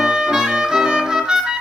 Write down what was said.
(no speech)